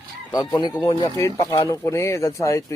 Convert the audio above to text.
Agko ni komon ya kin, pakanen ko ni, agad saya.